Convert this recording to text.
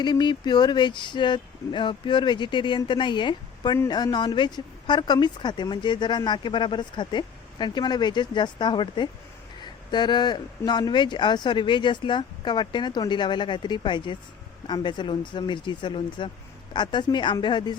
मी pure vegetarian तर नाही आहे, पण नॉनव्हेज फार कमीच खाते, म्हणजे जरा नाकेबराबरच खाते, कारण की मला व्हेजच जास्त आवडते. तर non veg, sorry, veg असला का वाटते ना तोंडी लावायला काहीतरी पाहिजेच, आंब्याचं लोणचं, मिरचीचं लोणचं. आताच मी आंबे हळदीचं.